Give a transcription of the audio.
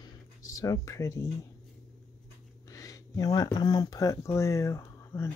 So pretty. You know what? I'm gonna put glue on.